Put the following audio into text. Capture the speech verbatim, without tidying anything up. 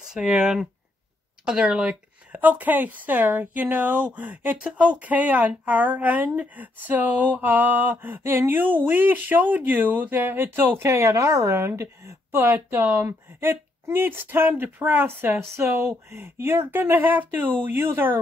And they're like, okay, sir, you know, it's okay on our end. So, uh, and you, we showed you that it's okay on our end, but, um, it needs time to process. So you're gonna have to use our